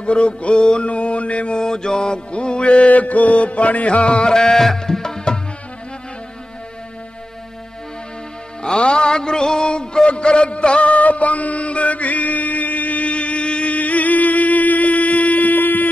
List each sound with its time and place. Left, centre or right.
0.0 s music: left
1.6 s music: centre
8.6 s music: left